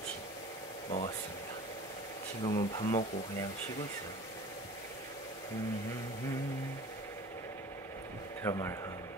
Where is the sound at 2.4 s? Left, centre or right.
Left.